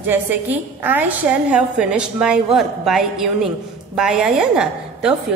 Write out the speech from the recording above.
जैसे कि I shall have finished my work by evening, by आया ना, तो।